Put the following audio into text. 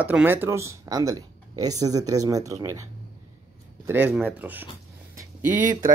4 metros, ándale. Este es de 3 metros, mira. 3 metros. Y trae